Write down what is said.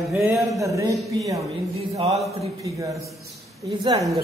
Where the ray PM in these all three figures is angle.